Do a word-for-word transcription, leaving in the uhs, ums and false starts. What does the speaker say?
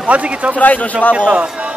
바지기 잡을 Try 조심하고.